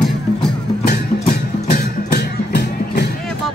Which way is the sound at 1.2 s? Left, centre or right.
Left.